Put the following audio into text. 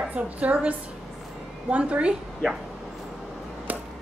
So service 1-3? Yeah.